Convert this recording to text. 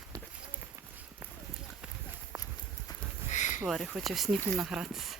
Варя хоче в снігу награтися.